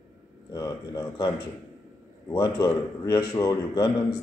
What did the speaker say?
in our country. We want to reassure all Ugandans.